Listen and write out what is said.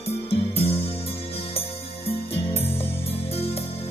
(no speech)